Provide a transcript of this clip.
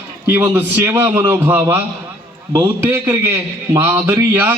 ಈ ಒಂದು ಸೇವಾ ಮನೋಭಾವ ಬಹುತೇಕರಿಗೆ ಮಾದರಿಯಾಗ.